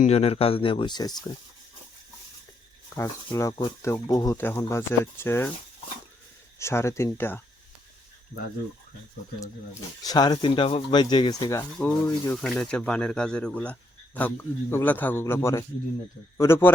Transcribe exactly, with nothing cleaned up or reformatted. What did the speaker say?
তিনজনের কাজ নিয়ে বসে আজকে। কাজগুলা করতে বহুত, এখন বাজে হচ্ছে সাড়ে তিনটা। বাজুক, কত বাজে বাজুক। সাড়ে তিনটা বাজে গেছে গা। ওই যে ওখানে হচ্ছে বানের কাজের ওগুলা থাক, ওগুলা থাক, ওগুলা পরে, ওটা পরে।